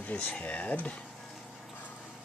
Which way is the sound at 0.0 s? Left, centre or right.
Left.